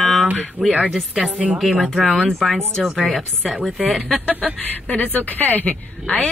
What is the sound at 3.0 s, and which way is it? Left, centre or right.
Speech, centre.